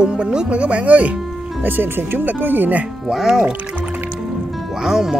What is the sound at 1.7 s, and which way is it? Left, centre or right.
Speech, right.